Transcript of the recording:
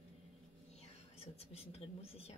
Ja, so zwischendrin muss ich ja